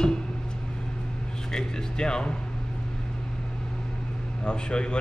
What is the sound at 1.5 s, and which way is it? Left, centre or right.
Speech, left.